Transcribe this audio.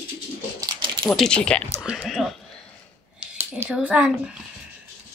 What did you get? I got Skittles and.